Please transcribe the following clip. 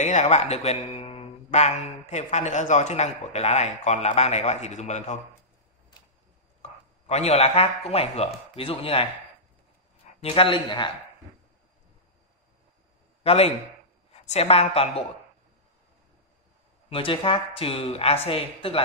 Đấy là các bạn được quyền bang thêm phát nữa do chức năng của cái lá này, còn lá bang này các bạn chỉ được dùng một lần thôi. Có nhiều lá khác cũng ảnh hưởng, ví dụ như này, như Gatling chẳng hạn. Gatling sẽ bang toàn bộ người chơi khác trừ AC, tức là.